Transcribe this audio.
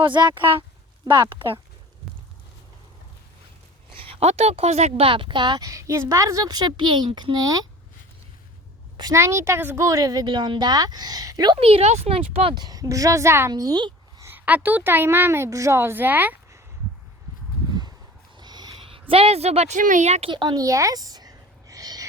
Kozaka babkę. Oto kozak babka jest bardzo przepiękny. Przynajmniej tak z góry wygląda. Lubi rosnąć pod brzozami. A tutaj mamy brzozę. Zaraz zobaczymy, jaki on jest.